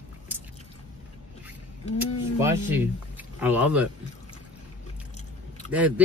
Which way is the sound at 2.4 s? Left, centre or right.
Centre.